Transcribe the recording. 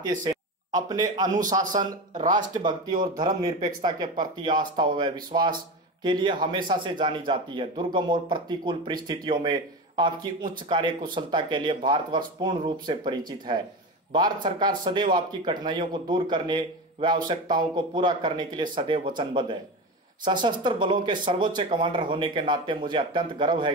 सेना अपने अनुशासन, राष्ट्रभक्ति और धर्मनिरपेक्षता के प्रति आस्था व विश्वास के लिए हमेशा से जानी जाती है। दुर्गम और प्रतिकूल परिस्थितियों में आपकी उच्च कार्यकुशलता के लिए भारतवर्ष पूर्ण रूप से परिचित है। भारत सरकार सदैव आपकी कठिनाइयों को दूर करने व आवश्यकताओं को पूरा करने के लिए सदैव वचनबद्ध है। सशस्त्र बलों के सर्वोच्च कमांडर होने के नाते मुझे अत्यंत गर्व है।